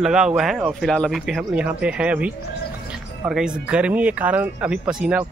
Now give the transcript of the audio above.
लगा हुआ है और फिलहाल अभी पे हम यहाँ पे हैं अभी। और गाइस गर्मी के कारण अभी पसीना।